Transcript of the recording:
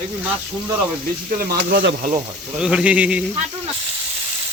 দেখবি মাছ সুন্দর হবে, বেশি তেলে মাছ ভাজা ভালো হয়। ওরে।